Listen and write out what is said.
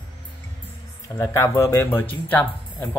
Là cover BM900, em.